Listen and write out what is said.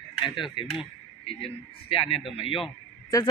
那这个节目已经下面都没用。这。